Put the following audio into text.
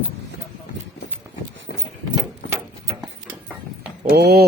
Oo.